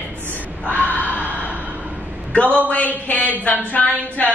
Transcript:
Go away, kids. I'm trying to.